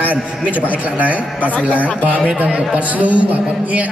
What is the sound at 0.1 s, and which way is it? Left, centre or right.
A man's voice, right.